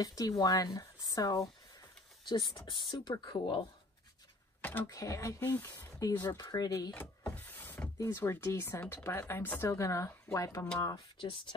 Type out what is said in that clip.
51. So just super cool. Okay, I think these are pretty. These were decent, but I'm still gonna wipe them off just to.